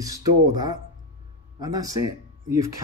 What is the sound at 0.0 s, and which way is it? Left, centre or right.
Speech, centre.